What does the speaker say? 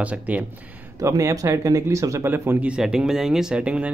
सकते हैं। तो अपने ऐप्स हाइड करने के लिए सबसे पहले फ़ोन की सेटिंग में जाएंगे। सेटिंग में जाने